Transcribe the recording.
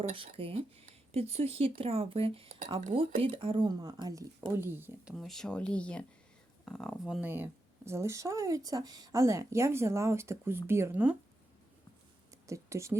Порошки під сухі трави або під арома олії, тому що олії вони залишаються. Але я взяла ось таку збірну, точніше,